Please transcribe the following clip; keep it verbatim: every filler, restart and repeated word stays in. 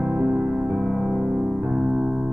(no speech)